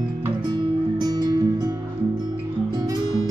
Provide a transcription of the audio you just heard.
(no speech)